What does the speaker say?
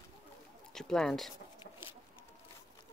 To plant.